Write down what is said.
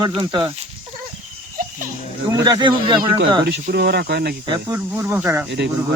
পর্যন্ত। উমুরাতে হুগলিয়া পর্যন্ত। গরিশ পূর্ব কয় নাকি? হ্যাঁ, পূর্ব করা। এটাই।